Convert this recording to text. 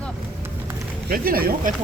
Pwede na yun, kahit.